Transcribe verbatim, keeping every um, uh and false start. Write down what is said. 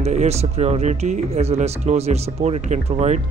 The air superiority as well as close air support it can provide.